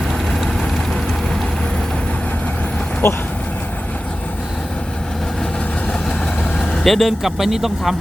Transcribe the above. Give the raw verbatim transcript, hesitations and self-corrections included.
โอ้ เดี๋ยวเดินกลับไปนี่ต้องทำ